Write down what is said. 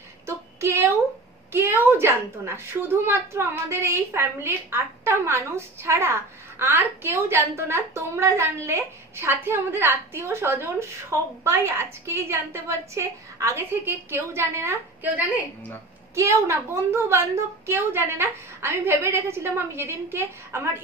তো কেউ কেউ জানতো না, শুধুমাত্র আমাদের এই ফ্যামিলির 8টা মানুষ ছাড়া আর কেউ জানতো না। তোমরা জানলে, সাথে আমাদের আত্মীয় স্বজন সবাই আজকেই জানতে পারছে, আগে থেকে কেউ জানে না। কেউ জানে না, কেউ না, বন্ধু বান্ধব কেউ জানে না। আমি ভেবে রেখেছিলাম আমি যেদিনকে আমার